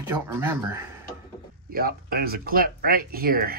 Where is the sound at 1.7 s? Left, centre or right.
Right.